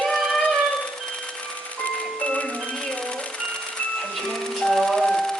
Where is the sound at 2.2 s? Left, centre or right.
Left.